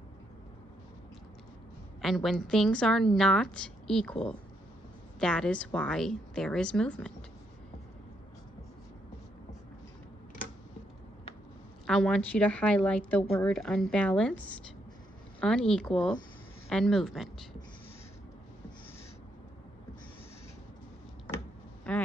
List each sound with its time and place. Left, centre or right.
2.0 s a woman's voice: centre
11.8 s a woman's voice: centre
21.9 s speech: centre